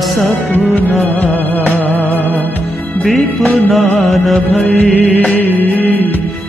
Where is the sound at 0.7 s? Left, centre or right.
Left.